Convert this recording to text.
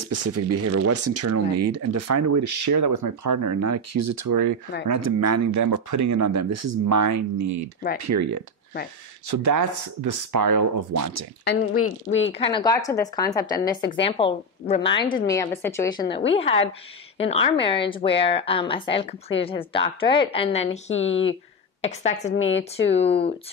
Specific behavior, what's internal need, and to find a way to share that with my partner and not accusatory, or not demanding them or putting it on them. This is my need, period. Right. So that's the spiral of wanting. And we kind of got to this concept, and this example reminded me of a situation that we had in our marriage where Asael completed his doctorate, and then he expected me to